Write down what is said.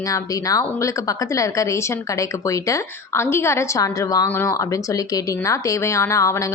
அப்படின்னா உங்களுக்கு பக்கத்தில் இருக்க ரேஷன் கடைக்கு போயிட்டு அங்கீகார சான்று வாங்கணும் அப்படின்னு சொல்லி கேட்டிங்கன்னா தேவையான ஆவணங்கள்.